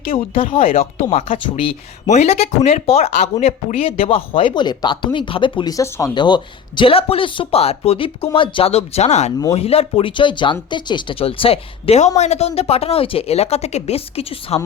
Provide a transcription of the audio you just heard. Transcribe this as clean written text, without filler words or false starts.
উদ্ধার হয় রক্ত মাখা ছুরি। মহিলাকে খুনের পর আগুনে পুড়িয়ে দেওয়া হয় বলে প্রাথমিকভাবে পুলিশের সন্দেহ। জেলা পুলিশ সুপার প্রদীপ কুমার যাদব জানান, মহিলার পরিচয় জানতে চেষ্টা চলছে। দেহ ময়নাতদন্তে পাঠানো হয়েছে। এলাকা থেকে বেশ কিছু।